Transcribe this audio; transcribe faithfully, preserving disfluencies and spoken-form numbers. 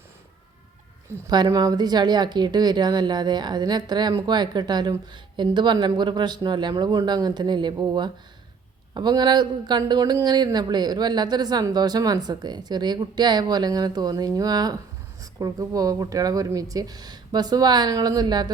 പരമാവധി ചളിയാക്കിയിട്ട് വരിക എന്നല്ലാതെ അതിനെത്ര നമുക്ക് വഴക്കിട്ടാലും എന്ത് പറഞ്ഞാലും നമുക്കൊരു പ്രശ്നമല്ല. നമ്മൾ വീണ്ടും അങ്ങനെ തന്നെയല്ലേ പോവുക. അപ്പോൾ ഇങ്ങനെ കണ്ടുകൊണ്ട് ഇങ്ങനെ ഇരുന്നപ്പോഴേ ഒരു വല്ലാത്തൊരു സന്തോഷം മനസ്സൊക്കെ, ചെറിയ കുട്ടിയായ പോലെ ഇങ്ങനെ തോന്നി. ഇനിയും ആ സ്കൂൾക്ക് പോവുക കുട്ടികളൊക്കെ ഒരുമിച്ച്, ബസ് വാഹനങ്ങളൊന്നും ഇല്ലാത്ത.